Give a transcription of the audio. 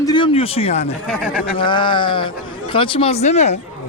Diyorsun yani. He, kaçmaz değil mi?